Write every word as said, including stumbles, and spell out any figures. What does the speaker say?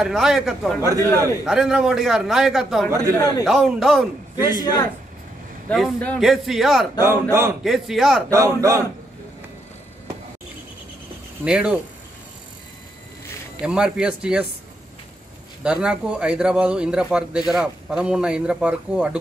నాయకత్వం, నరేంద్ర మోడీ గారి నాయకత్వం. Down down K C R, down down K C R down down. నేడు ఎంఆర్పిఎస్ టిఎస్ ధర్నాకు హైదరాబాదు ఇందిరా పార్క్ దగ్గర పదమూడున ఇందిరా పార్కు అడ్డు.